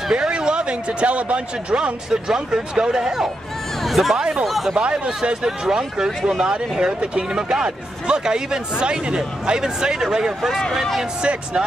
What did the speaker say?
Very loving to tell a bunch of drunks that drunkards go to hell. The Bible says that drunkards will not inherit the kingdom of God. Look, I even cited it. I even cited it right here, 1 Corinthians 6, 9.